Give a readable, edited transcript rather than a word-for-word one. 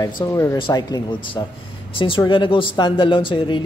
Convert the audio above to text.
So we're recycling old stuff. Since we're gonna go standalone, so you really